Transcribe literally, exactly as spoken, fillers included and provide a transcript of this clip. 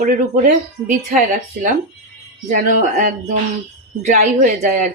কাপড়ের উপরে বিছায় রাখছিলাম যেন একদম ড্রাই হয়ে যায় আর।